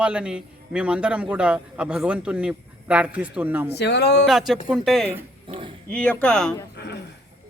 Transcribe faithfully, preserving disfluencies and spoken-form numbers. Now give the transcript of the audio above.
వాళ్ళని మేమందరం కూడా ఆ భగవంతుణ్ణి ప్రార్థిస్తున్నాము. ఇలా చెప్పుకుంటే ఈ యొక్క.